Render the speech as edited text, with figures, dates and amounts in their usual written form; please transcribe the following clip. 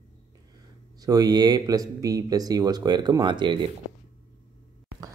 So a plus b plus c whole ஸ்கொயருக்கு மாற்றி எழுதியிருக்கோம்.